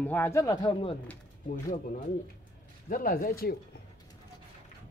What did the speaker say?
Hoa rất là thơm luôn, mùi hương của nó rất là dễ chịu.